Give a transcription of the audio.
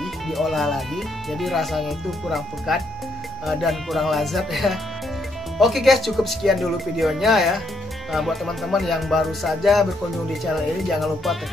Diolah lagi, jadi rasanya itu kurang pekat dan kurang lazat ya. Oke guys, cukup sekian dulu videonya ya. Buat teman-teman yang baru saja berkunjung di channel ini, jangan lupa tekan